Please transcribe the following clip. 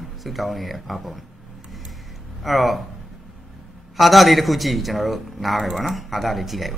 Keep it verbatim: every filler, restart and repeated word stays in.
ဆုတောင်းနေတဲ့အဘပုံ။အဲ့တော့ဟာသလေးတစ်ခုကြည့်ကျွန်တော်တို့နားမယ်ပေါ့နော်ဟာသလေးကြည့်လိုက်ပေါ့။